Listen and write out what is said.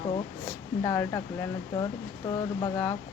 डाळ टाकल्यानंतर. तर बघा.